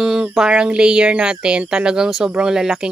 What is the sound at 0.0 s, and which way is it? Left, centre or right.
Speech, centre.